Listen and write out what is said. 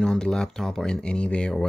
On the laptop or in anywhere or